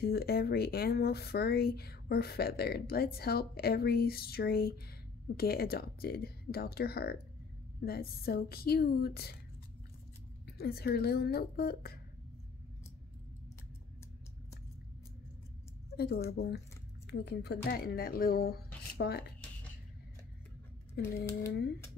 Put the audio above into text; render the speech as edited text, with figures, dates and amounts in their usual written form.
To every animal, furry or feathered. Let's help every stray get adopted. Dr. Heart. That's so cute. It's her little notebook. Adorable. We can put that in that little spot. And then